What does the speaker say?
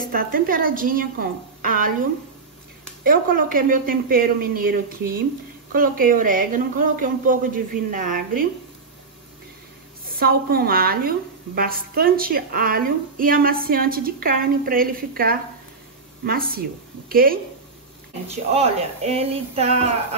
Está temperadinha com alho. Eu coloquei meu tempero mineiro aqui, coloquei orégano, coloquei um pouco de vinagre, sal com alho, bastante alho e amaciante de carne para ele ficar macio, ok? Gente, olha, ele tá.